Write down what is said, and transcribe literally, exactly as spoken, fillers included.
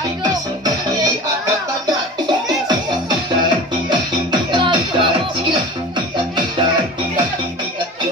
Sige lang.